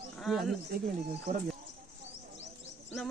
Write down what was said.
एक मिनिट, एक मिनिट, परत घ्या.